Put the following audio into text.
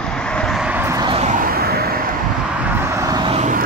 (no speech)